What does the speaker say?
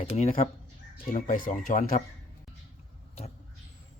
ตรงนี้นะครับเทลงไป 2 ช้อนครับ